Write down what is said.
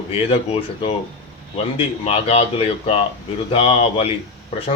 వేదఘోషతో వంది మాగాదుల యొక్క బిరుదావళి.